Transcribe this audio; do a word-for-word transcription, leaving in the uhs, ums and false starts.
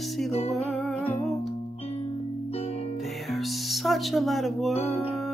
See the world. There's such a lot of world.